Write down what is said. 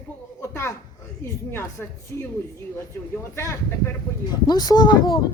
Ота із м'яса цілу з'їла сьогодні. Оце аж тепер поїла. Ну, слава Богу.